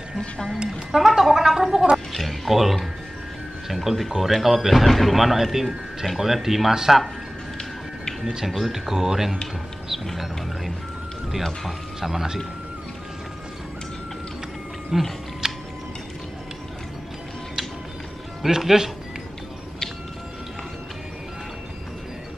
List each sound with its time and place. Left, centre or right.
0.7 s speech: centre
2.1 s speech: centre
8.2 s speech: centre
8.5 s speech: centre
11.6 s speech: centre
14.9 s speech: centre
15.4 s music: centre
18.6 s speech: centre